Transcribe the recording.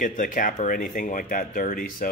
Get the cap or anything like that dirty. So.